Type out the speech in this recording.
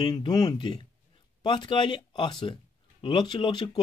دوٗن تہِ۔ پتھ کالہِ آسہٕ لۄکچہِ لۄکچہِ۔